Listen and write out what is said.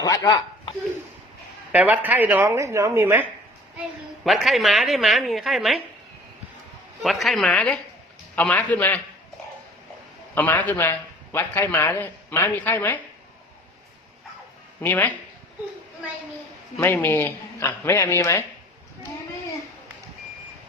วัดว่า แต่วัดไข้น้องเนี่ยน้องมีไหม ไม่มี วัดไข้หมาดิหมามีไข้ไหม วัดไข้หมาดิเอาหมาขึ้นมา เอาหมาขึ้นมา วัดไข้หมาดิหมามีไข้ไหม มีไหม ไม่มี ไม่มีอ่ะแม่มีไหม ไม่มี